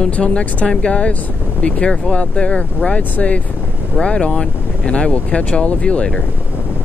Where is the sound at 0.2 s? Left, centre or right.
Left.